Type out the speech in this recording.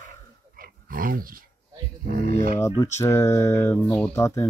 Îi aduce noutate.